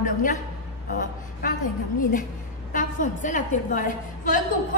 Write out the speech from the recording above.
Được nhá. Đó, các thể ngắm nhìn này, tác phẩm rất là tuyệt vời này. Với cục.